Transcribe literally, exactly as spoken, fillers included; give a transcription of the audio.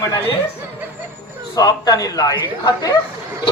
म्हणाली? सॉफ्ट आणि लाईट खाते.